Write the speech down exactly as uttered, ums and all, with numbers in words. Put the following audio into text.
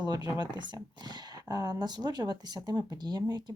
Насолоджуватися. Насолоджуватися тими подіями, які